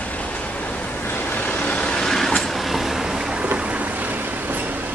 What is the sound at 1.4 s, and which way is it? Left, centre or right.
Vehicle, left.